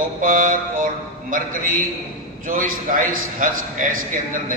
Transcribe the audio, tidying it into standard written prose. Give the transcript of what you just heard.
Copper और mercury जो इस राइस हस्क ऐश के अंदर।